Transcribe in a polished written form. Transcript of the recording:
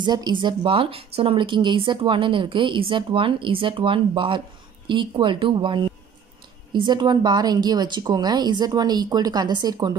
Z Z bar. So நம்மளுக்கு இங்கே Z ஒன்னு இருக்குது. Z1 Z1 bar equal to 1. Z1 bar இங்கேயே வச்சுக்கோங்க. Z1 equal to அந்த சைட் கொண்டு.